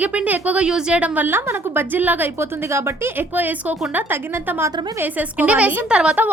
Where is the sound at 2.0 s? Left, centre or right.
Right.